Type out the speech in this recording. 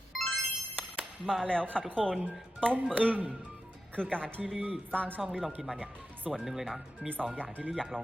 มาแล้วค่ะทุกคนต้มอึ่งคือการที่ลี่สร้างช่องลี่ลองกินมาเนี่ย ส่วนหนึ่งเลยนะ มี 2 อย่างที่ลี่อยากลอง